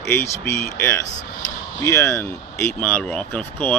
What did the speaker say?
HBS. We are in 8 Mile Rock, and of course,